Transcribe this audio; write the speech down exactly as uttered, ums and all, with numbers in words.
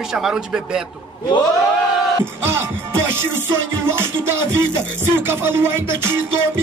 Me chamaram de Bebeto. Ah, poste no sonho alto da vida. Se o cavalo ainda te domina.